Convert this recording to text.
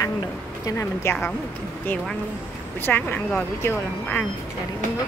Ăn được, cho nên mình chờ ổng chiều ăn luôn. Buổi sáng là ăn rồi, buổi trưa là không có ăn. Giờ đi uống nước.